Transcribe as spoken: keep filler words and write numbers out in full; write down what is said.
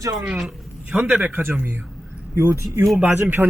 정 현대백화점이에요. 요, 요 맞은편.